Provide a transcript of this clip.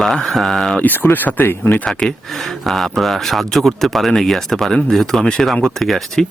স্কুলের সাথেই উনি থাকে। আপনারা সাহায্য করতে পারেন, এগিয়ে আসতে পারেন। যেহেতু আমি সে রামগড় থেকে আসছি।